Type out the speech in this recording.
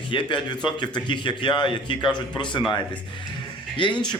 Є 5% таких, як я, які кажуть: "Просинайтесь". Є інші.